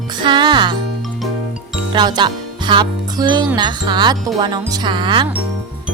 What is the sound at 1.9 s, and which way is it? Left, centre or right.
Speech, centre.